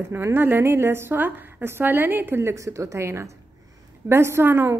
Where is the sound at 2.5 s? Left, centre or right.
Right.